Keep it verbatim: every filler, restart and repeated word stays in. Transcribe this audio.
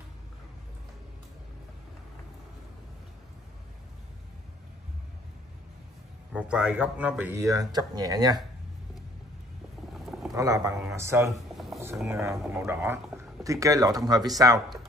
Một vài góc nó bị chóc nhẹ nha. Đó là bằng sơn, sơn màu đỏ. Thiết kế lỗ thông hơi phía sau.